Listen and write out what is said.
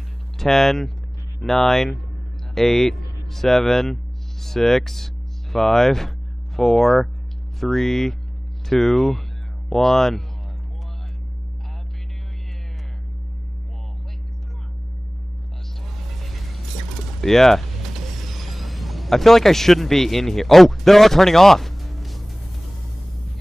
10, 9, 8, 7, 6, 5, 4, 3, 2, 1. Happy New Year! Whoa. Wait, it's tomorrow. Yeah. I feel like I shouldn't be in here. Oh, they're all turning off!